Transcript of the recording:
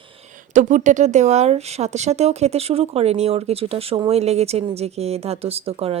তো ভুট্টাটা দেওয়ার সাথে সাথেও খেতে শুরু করেনি, ওর কিছুটা সময় লেগেছে নিজেকে ধাতস্থ করার।